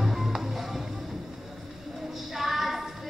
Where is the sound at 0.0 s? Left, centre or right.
Centre.